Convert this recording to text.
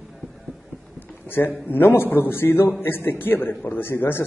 O sea, no hemos producido este quiebre, por decir, gracias.